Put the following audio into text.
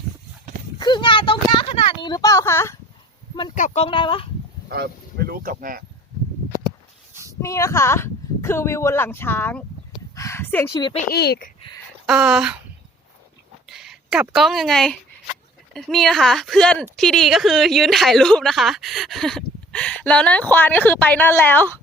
คืองานต้องยากขนาดนี้หรือเปล่าคะ มันกลับกล้องได้ปะ เออไม่รู้กลับไง นี่นะคะ คือวิวบนหลังช้าง เสี่ยงชีวิตไปอีก กลับกล้องยังไง นี่นะคะ เพื่อนที่ดีก็คือยืนถ่ายรูปนะคะ แล้วนั่นควานก็คือไปนั่นแล้ว